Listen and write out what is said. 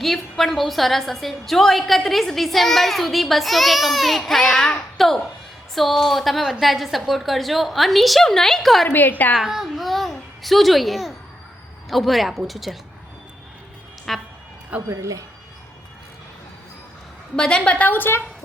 Gift પણ બહુ સરસ હશે, જો 31 ડિસેમ્બર સુધી 200K complete થયા તો. સો તમે બધા જ સપોર્ટ કરજો. નિશિવ, નહીં કર બેટા. શું જોઈએ? ઉભો રે, આપું છું. ચલ, આપ, ઉભો રે, લે. બધાને બતાવું છે.